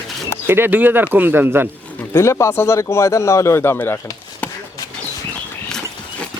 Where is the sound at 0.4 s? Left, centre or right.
Right.